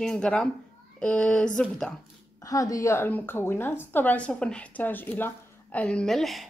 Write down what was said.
غرام زبدة. هذه هي المكونات. طبعا سوف نحتاج إلى الملح.